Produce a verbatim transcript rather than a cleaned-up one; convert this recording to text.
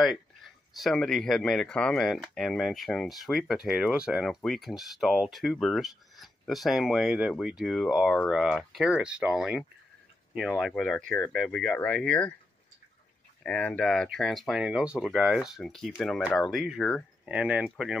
Right. Somebody had made a comment and mentioned sweet potatoes, and if we can stall tubers the same way that we do our uh, carrot stalling, you know, like with our carrot bed we got right here, and uh, transplanting those little guys and keeping them at our leisure, and then putting them